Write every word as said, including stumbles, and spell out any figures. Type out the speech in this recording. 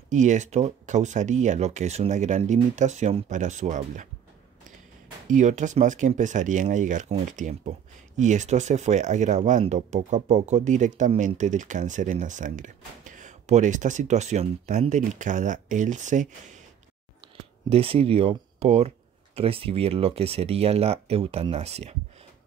Y esto causaría lo que es una gran limitación para su habla. Y otras más que empezarían a llegar con el tiempo. Y esto se fue agravando poco a poco directamente del cáncer en la sangre. Por esta situación tan delicada, él se decidió por recibir lo que sería la eutanasia.